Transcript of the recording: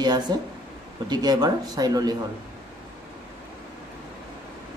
দিয়া আছে, গতিকে এবাৰ চাই ল'লেই হ'ল।